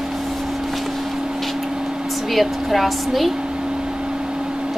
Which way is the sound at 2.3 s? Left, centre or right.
Centre.